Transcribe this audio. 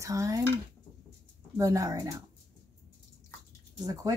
Time, but not right now. This is a quick.